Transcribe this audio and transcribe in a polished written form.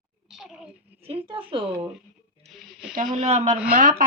ছিলতাছো? এটা হলো আমার মা।